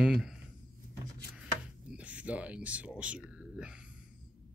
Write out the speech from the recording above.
And the flying saucer.